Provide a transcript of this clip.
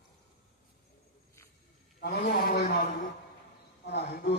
కళలు 64 మన హిందూ.